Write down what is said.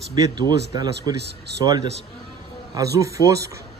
B12, tá? Nas cores sólidas. Azul fosco.